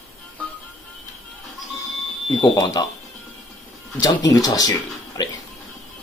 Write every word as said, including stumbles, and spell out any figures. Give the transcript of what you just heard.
行こうか、また。ジャンピングチャーシュー。あれ。